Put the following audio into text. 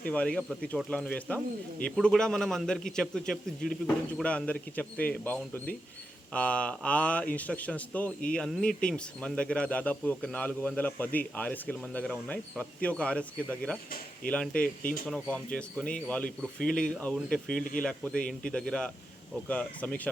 వారీగా ప్రతి చోట్ల వేస్తాం. ఇప్పుడు కూడా మనం అందరికీ చెప్తూ చెప్తూ జీడిపి గురించి కూడా అందరికీ చెప్తే బాగుంటుంది. ఆ ఇన్స్ట్రక్షన్స్తో ఈ అన్ని టీమ్స్ మన దగ్గర దాదాపు ఒక 410 ఆర్ఎస్కేలు మన దగ్గర ఉన్నాయి. ప్రతి ఒక్క ఆర్ఎస్కే దగ్గర ఇలాంటి టీమ్స్ మనం ఫామ్ చేసుకొని వాళ్ళు ఇప్పుడు ఫీల్డ్ ఉంటే ఫీల్డ్కి, లేకపోతే ఇంటి దగ్గర ఒక సమీక్ష.